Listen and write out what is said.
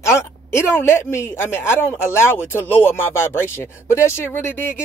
It don't let me, I mean, I don't allow it to lower my vibration. But that shit really did get